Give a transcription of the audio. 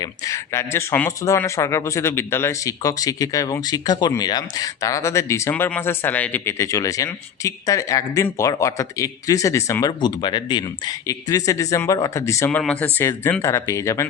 রাজ্যের সমস্ত ধরনের সরকার পোষিত বিদ্যালয়ের শিক্ষক, শিক্ষিকা এবং শিক্ষাকর্মীরা তারা তাদের ডিসেম্বর মাসের স্যালারিটি পেতে চলেছেন ঠিক তার একদিন পর, অর্থাৎ 31শে ডিসেম্বর বুধবারের দিন। 31শে ডিসেম্বর অর্থাৎ ডিসেম্বর মাসের শেষ দিন তারা পেয়ে যাবেন।